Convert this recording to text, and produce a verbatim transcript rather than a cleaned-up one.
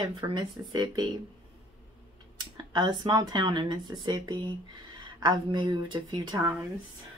I'm from Mississippi, a small town in Mississippi. I've moved a few times.